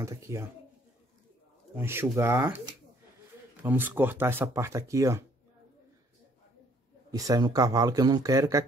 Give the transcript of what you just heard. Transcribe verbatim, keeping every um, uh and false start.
Aqui, ó. Vamos enxugar. Vamos cortar essa parte aqui, ó. E sair no cavalo, que eu não quero que a